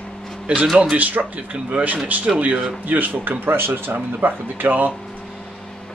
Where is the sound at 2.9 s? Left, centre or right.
Right.